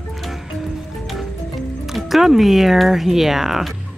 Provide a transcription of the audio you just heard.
Come here. Yeah.